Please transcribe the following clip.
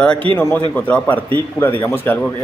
Aquí no hemos encontrado partículas, digamos que algo